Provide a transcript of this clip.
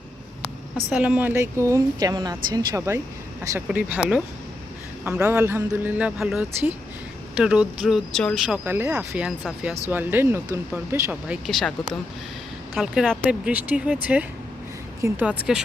আসসালামু আলাইকুম, কেমন আছেন সবাই? আশা করি ভালো। আমরাও আলহামদুলিল্লাহ ভালো আছি। একটা রৌদ্র উজ্জ্বল সকালে আফিয়ান সাফিয়াস ওয়ার্ল্ডের নতুন পর্বে সবাইকে স্বাগতম। কালকে রাতে বৃষ্টি হয়েছে, কিন্তু আজকে